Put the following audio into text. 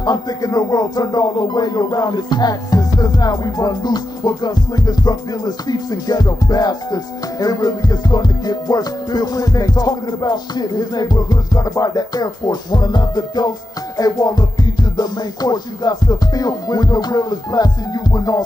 I'm thinking the world turned all the way around its axis, 'cause now we run loose with gunslingers, drug dealers, thieves, and ghetto bastards. And really it's gonna get worse. Bill Clinton ain't talking about shit. His neighborhood's guarded by the Air Force. Want another dose? A wall will feed you the main course. You got to feel when the real is blasting you in all.